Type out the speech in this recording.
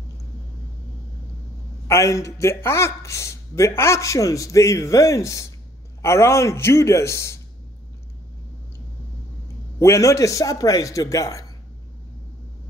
And the acts, the actions, the events around Judas were not a surprise to God.